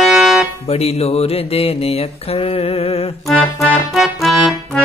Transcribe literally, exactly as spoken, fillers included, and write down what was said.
बड़ी लोर दे ने अक्खर।